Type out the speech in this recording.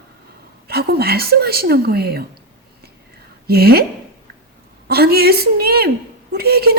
라고 말씀하시는 거예요. 예? 아니, 예수님, 우리에게는